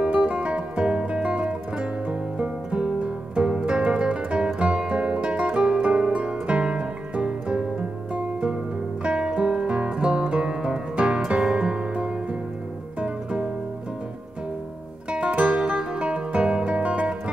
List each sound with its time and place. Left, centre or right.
0.0 s music: right
15.0 s music: right